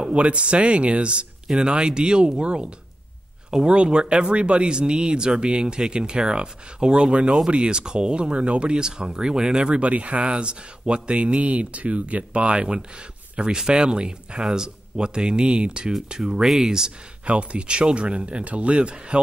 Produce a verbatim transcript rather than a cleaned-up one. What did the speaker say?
What it's saying is, in an ideal world, a world where everybody's needs are being taken care of, a world where nobody is cold and where nobody is hungry, when everybody has what they need to get by, when every family has what they need to, to raise healthy children and, and to live healthy.